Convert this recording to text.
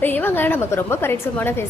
இவங்க நமக்கு ரொம்ப பரிச்சயமான ஃபேஸ்.